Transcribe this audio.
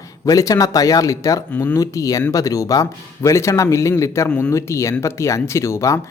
വെളിച്ചെണ്ണ തയ്യാർ ലിറ്റർ 380 രൂപ. വെളിച്ചെണ്ണ മില്ലിംഗ് ലിറ്റർ 385 രൂപ.